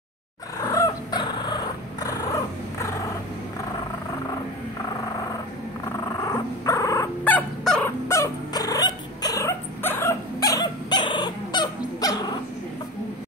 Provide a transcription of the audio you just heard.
Now we have the world transformed.